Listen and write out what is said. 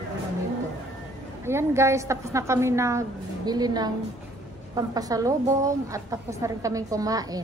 Dito. Ayan guys, tapos na kami nagbili ng pampasalubong at tapos na rin kami kumain.